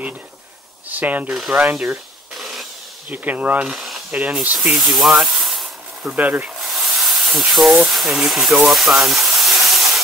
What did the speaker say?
Sander grinder. You can run at any speed you want for better control, and you can go up on